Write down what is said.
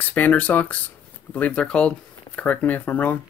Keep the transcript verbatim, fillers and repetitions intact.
Expander socks, I believe they're called. Correct me if I'm wrong.